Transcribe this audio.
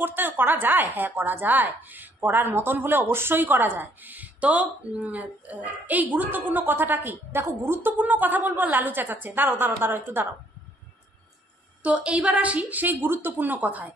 করা যায়? হ্যাঁ করা যায়, করার মতন হলে অবশ্যই করা যায়। তো এই গুরুত্বপূর্ণ কথাটা কি? দেখো, গুরুত্বপূর্ণ কথা বলবো, লালু চেঁচাচ্ছে, দাঁড়াও দাঁড়াও দাঁড়াও একটু দাঁড়াও। তো এইবার আসি সেই গুরুত্বপূর্ণ কথায়।